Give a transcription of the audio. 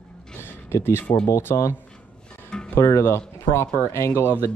Get these four bolts on. Put her to the proper angle of the